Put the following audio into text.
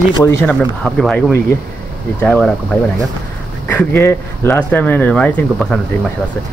जी position अपने आपके भाई को मिल गई, ये चाय वगैरह आपका भाई बनाएगा, क्योंकि लास्ट टाइम मैंने आजमाई थी, इनको पसंद थी माशाल्लाह से।